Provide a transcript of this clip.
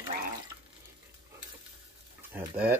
Add that.